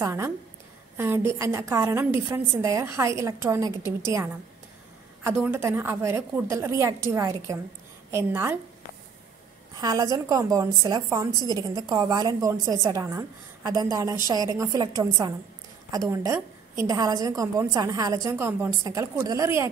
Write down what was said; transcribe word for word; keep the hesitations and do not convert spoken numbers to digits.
ആണ്. കാരണം difference in their high electronegativity ആണ്. അതുകൊണ്ട് തന്നെ അവർ കൂടുതൽ റിയാക്റ്റീവ് ആയിരിക്കും. എന്നാൽ ഹാലജൻ കോമ്പൗണ്ട്സിൽ ഫോം ചെയ്തിരിക്കുന്നത് കോവാലന്റ് ബോണ്ട്സ് വെച്ചിട്ടാണ്. അതെന്താണ്? Sharing of electrons ആണ്. അതുകൊണ്ട് Inter halogen compounds ആണ് ഹാലജൻ കോമ്പൗണ്ട്സിനേക്കാൾ കൂടുതൽ റിയാക്റ്റീവ്.